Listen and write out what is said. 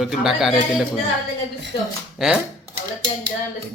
നിങ്ങൾക്ക് ഉണ്ടാക്കാൻ അറിയാത്തതിന്റെ ഏ?